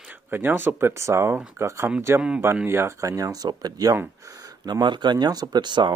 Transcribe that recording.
Ka ñiang sohpet saw ka kham jem ban ïa ka ñiang sohpet ïong. Namar ka ñiang sohpet saw.